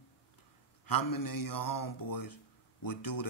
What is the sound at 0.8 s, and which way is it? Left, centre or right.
Speech, left.